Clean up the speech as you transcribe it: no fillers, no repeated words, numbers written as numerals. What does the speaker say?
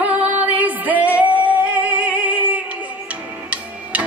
All these things.